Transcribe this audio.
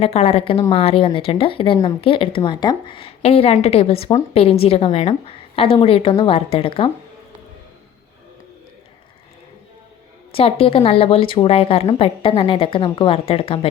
കളറൊക്കെ ഒന്ന് മാറി വന്നിട്ടുണ്ട്. ഇതന്നെ നമുക്ക് എടുത്തു മാറ്റാം. ഇനി 2 ടേബിൾ സ്പൂൺ പെരിഞ്ജീരകം വേണം. അതും കൂടി ഇട്ടൊന്ന് വറുത്തെടുക്കാം. ചട്ടിയൊക്കെ നല്ലപോലെ ചൂടായ കാരണം പെട്ടെന്ന് തന്നെ ഇതൊക്കെ നമുക്ക് വറുത്തെടുക്കാൻ പറ്റും.